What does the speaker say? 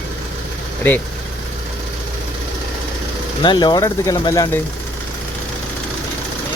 എടേ, എന്നാ ലോഡ് എടുത്തിക്കെല്ലാം വല്ലാണ്ട്.